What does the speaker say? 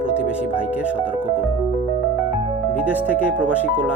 প্রতিবেশী ভাইকে সতর্ক করুন। বিদেশ থেকে প্রবাসী কল্যাণ।